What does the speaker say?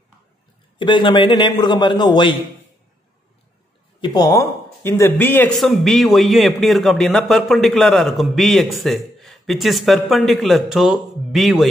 இப்போ இதுக்கு நம்ம என்ன நேம் கொடுக்க பாருங்க, ஒய். இப்போ இந்த பிஎக்ஸும் பிஒய்யும் எப்படி இருக்கும் அப்படின்னா பெர்பெண்டிகுலராக இருக்கும். BX which is perpendicular to BY.